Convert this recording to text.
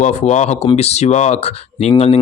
അഫ്വാഹക്കും ബിസ്സിവാക്, നിങ്ങൾ.